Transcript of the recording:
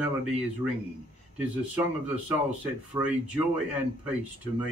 Melody is ringing. 'Tis the song of the soul set free, joy and peace to me.